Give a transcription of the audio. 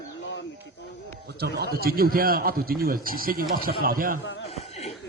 Ua tsaug rau ob tug tswv nyuj thiab, ob tug tswv nyuj siab yeej loj tshaj plaws thiab.